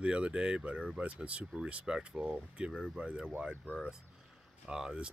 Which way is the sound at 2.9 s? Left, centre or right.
Centre.